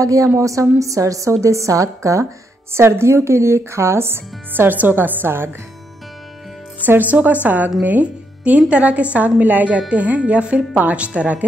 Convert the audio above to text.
आ गया मौसम सरसों दे साग का, सर्दियों के लिए खास सरसों का साग। सरसों का साग में 3 तरह के साग मिलाए जाते हैं या फिर 5 तरह के।